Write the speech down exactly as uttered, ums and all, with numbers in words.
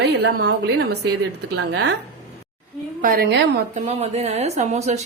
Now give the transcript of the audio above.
எல்லா மாவுகளையும் நம்ம சேர்த்து எடுத்துக்கலாங்க. பாருங்க, மொத்தமா வந்து நான் சமோசா.